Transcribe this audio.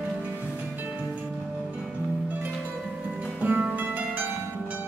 (no speech)